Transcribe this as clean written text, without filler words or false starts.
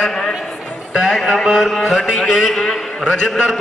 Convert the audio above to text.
Tag number 38 Rajinder.